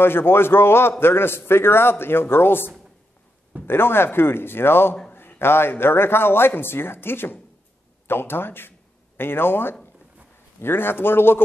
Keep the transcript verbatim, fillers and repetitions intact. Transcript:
As your boys grow up, they're gonna figure out that, you know, girls, they don't have cooties, you know. Uh, they're gonna kinda like them, so you're gonna have to teach them. Don't touch. And you know what? You're gonna have to learn to look